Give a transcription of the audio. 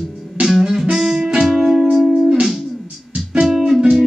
(no speech)